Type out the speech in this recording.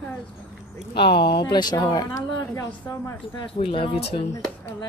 Oh, bless your heart. And I love y'all so much, Pastor We love you too.